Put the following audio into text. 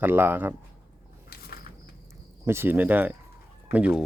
กันลาครับ ไม่ฉีดไม่ได้ ไม่อยู่